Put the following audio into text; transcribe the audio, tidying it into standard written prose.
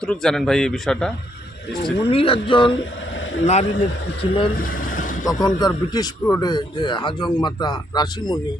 কতটুকু জানেন ভাই এই বিষয়টা? উনি একজন নারী নেত্রী ছিলেন। তখনকার ব্রিটিশ পিরিয়ডে যে হাজং মাতা রাশিমণি।